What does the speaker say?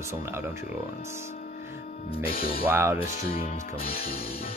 So now, don't you, Lawrence? Make your wildest dreams come true.